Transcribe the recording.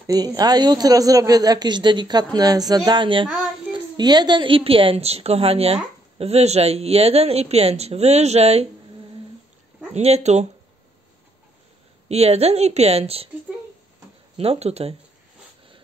A jutro zrobię jakieś delikatne zadanie. 1 i 5, kochanie. Wyżej. 1 i 5. Wyżej. Nie tu. 1 i 5. No tutaj.